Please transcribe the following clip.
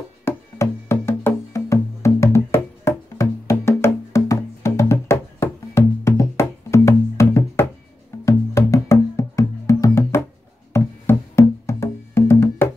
(no speech)